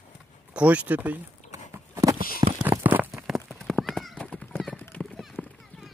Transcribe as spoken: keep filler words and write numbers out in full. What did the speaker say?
Koş tepeye.